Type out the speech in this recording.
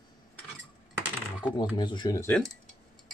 Mal gucken, was wir hier so Schönes sehen.